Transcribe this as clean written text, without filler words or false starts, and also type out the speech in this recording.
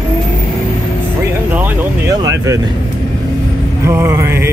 309 on the 11.